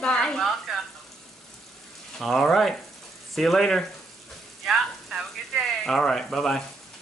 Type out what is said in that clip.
Bye. You're welcome. All right. See you later. Yeah, have a good day. All right. Bye-bye.